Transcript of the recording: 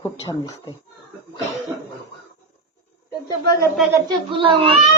खूप छान दिसते. त्याच्या बघत का चकुला.